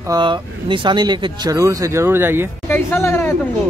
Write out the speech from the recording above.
निशानी लेके जरूर से जरूर जाइए। कैसा लग रहा है तुमको?